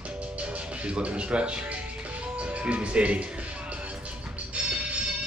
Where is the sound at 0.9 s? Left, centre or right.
Right.